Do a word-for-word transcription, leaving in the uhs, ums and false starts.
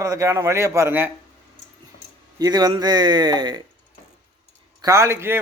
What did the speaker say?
அதுக்கான வழியை பாருங்கள். இது வந்து காளிக்கே.